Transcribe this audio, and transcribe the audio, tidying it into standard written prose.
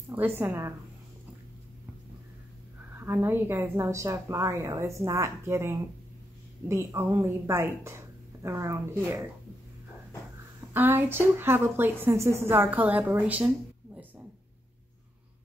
Listen now. I know you guys know Chef Mario is not getting the only bite around here. I too have a plate since this is our collaboration. Listen.